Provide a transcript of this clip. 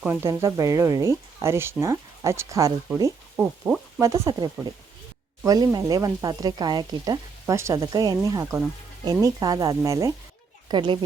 ಕೊಂತಂದ್ರೆ ಬೆಳ್ಳುಳ್ಳಿ, ಅರಿಶಿನ, ಅಚ್ಚ ಖಾರದ ಪುಡಿ, ಉಪ್ಪು ಮತ್ತು ಸಕ್ಕರೆ ಪುಡಿ. ಒಲೆ ಮೇಲೆ ಒಂದು ಪಾತ್ರೆ ಕಾಯಕ್ಕಿಟ್ಟು ಫಸ್ಟ್ ಅದಕ್ಕೆ ಎಣ್ಣೆ ಹಾಕೋನು. ಎಣ್ಣೆ ಕಾದಾದ್ಮೇಲೆ ಕಡಲೆ.